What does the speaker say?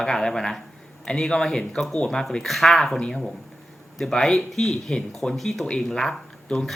อากาศได้ปะนะ อันนี้ก็มาเห็นก็โกรธมากเลยฆ่าคนนี้ครับผม The Bright ที่เห็นคนที่ตัวเองรักโดน